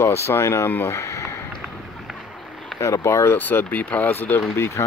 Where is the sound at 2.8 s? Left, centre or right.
Left.